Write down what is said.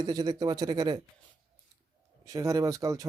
দিতেছে, দেখতে পাচ্ছেন এখানে। সেখানে আজকাল।